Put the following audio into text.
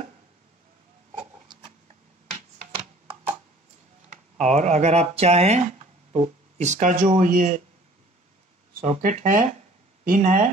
और अगर आप चाहें तो इसका जो ये सॉकेट है, पिन है,